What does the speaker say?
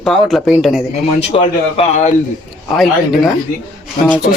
రావట్లే పెయింట్ అనేది. మేము మంచి quality oil. Oil painting. ఇది.